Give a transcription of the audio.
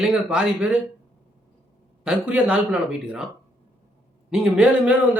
இளைஞர் பாதி பேர் தற்குறியாக அந்த ஆள் பின்னால் போயிட்டு இருக்கிறான். நீங்கள் மேலும் மேலும் இந்த